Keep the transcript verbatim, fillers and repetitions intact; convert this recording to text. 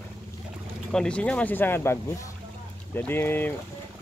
Kondisinya masih sangat bagus. Jadi.